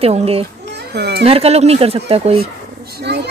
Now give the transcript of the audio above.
होंगे। हाँ। घर का लोग नहीं कर सकता कोई?